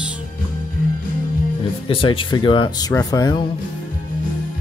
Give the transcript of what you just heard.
We have SH Figuarts Raphael.